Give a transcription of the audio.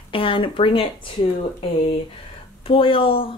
And bring it to a boil.